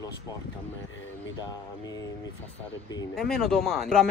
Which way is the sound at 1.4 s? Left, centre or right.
Centre.